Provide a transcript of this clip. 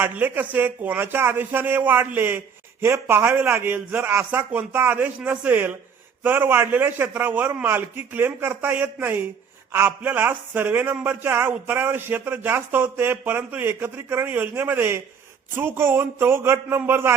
वाढले कसे, कोणाच्या आदेशाने वाढले हे पाहावे लागेल. जर असा कोणता आदेश नसेल तर वाढलेल्या क्षेत्रावर मालकी क्लेम करता येत नाही. आपल्याला सर्वे नंबरच्या उतार्यावर क्षेत्र जास्त होते, परंतु एकत्रीकरण योजनेमध्ये चूक होऊन तो गट नंबर.